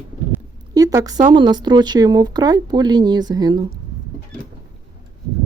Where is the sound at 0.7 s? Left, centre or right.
Centre.